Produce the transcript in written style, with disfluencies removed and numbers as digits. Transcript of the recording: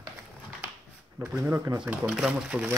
Lo primero que nos encontramos, pues bueno,